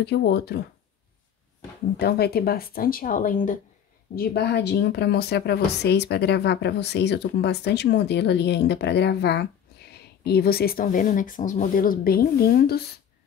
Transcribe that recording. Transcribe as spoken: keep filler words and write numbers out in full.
Que o outro. Então, vai ter bastante aula ainda de barradinho pra mostrar pra vocês, pra gravar pra vocês. Eu tô com bastante modelo ali ainda pra gravar. E vocês estão vendo, né, que são os modelos bem lindos.